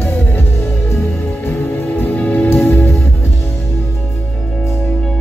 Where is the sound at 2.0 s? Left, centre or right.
Left.